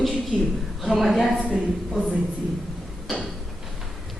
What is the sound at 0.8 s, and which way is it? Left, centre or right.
Speech, centre.